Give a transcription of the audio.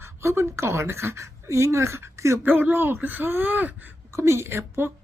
เฮ้ยวันก่อนนะคะอิงนะคะเกือบโดนหลอกนะคะ ก็มีแอปพวก